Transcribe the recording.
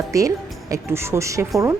তেল, একটু সর্ষে ফোড়ন।